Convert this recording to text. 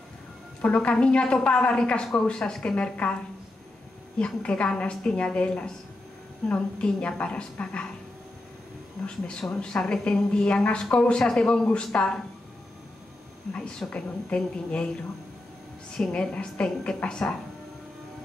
Polo camiño atopaba ricas cousas que mercar, e aunque ganas tiña delas, non tiña para as pagar. Nos mesóns arrecendían as cousas de bon gustar, mais o que non ten diñeiro, sin elas ten que pasar.